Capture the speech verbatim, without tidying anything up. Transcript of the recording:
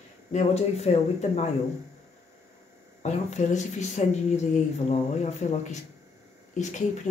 Now I do feel with the male, I don't feel as if he's sending you the evil eye. I feel like he's, he's keeping